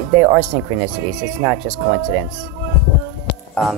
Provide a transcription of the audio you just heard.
They are synchronicities. It's not just coincidence.